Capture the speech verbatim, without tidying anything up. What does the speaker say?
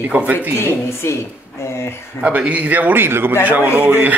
I confettini? Confettini, sì. Eh. Vabbè, i diavolilli, come diciamo Da noi. noi.